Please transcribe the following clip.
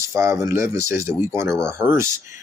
5:11 says that we're going to rehearse.